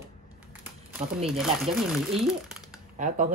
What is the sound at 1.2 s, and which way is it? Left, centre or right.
Speech, centre.